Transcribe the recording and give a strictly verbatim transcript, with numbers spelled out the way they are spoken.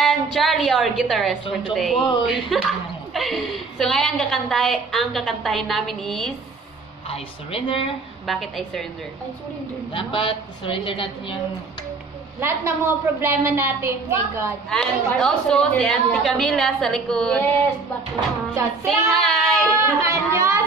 And Charlie, our guitarist for today. Boy. So ngayon, kakantay, ang kakantahin namin is I surrender. Bakit I Surrender? I surrender. Dapat surrender natin yung lahat ng mga problema natin kay God. And also, si Auntie Camila sa likod. Yes, bakla. Say hi!